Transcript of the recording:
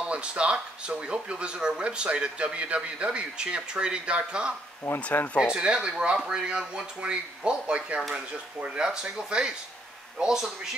In stock, so we hope you'll visit our website at www.champtrading.com. 110 volt. Incidentally, we're operating on 120 volt, my cameraman has just pointed out, single phase. Also, the machine.